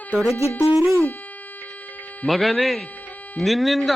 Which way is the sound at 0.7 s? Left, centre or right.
Right.